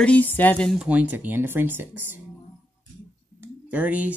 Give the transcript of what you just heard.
37 points at the end of frame 6. 30.